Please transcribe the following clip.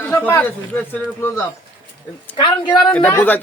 কারণ কি জানেন না? এটা বোঝাই।